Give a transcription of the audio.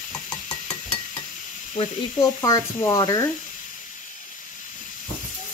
with equal parts water.